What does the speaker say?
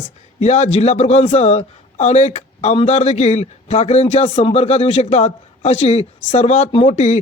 या जिल्हाप्रमुखांसह अनेक आमदार देखील ठाकरेंच्या संपर्कात येऊ शकतात, अशी सर्वात मोठी.